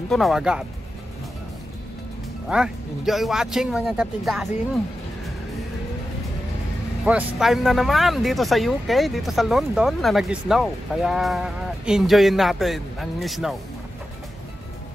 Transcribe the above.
Tunaw agad. Enjoy watching, mga katigasin. First time na naman dito sa UK, dito sa London na nag-snow. Kaya enjoyin natin ang snow.